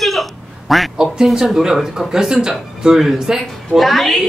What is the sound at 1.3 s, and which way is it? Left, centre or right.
Speech, centre.